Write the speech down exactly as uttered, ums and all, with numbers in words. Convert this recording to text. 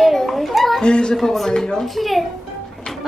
えー、じゃあパパ何色？綺麗。